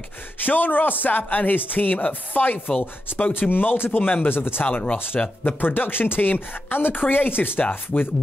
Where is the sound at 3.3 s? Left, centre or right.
Left.